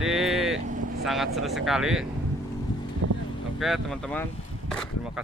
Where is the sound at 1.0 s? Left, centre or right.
Centre.